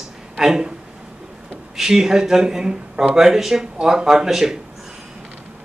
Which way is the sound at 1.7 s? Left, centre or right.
Centre.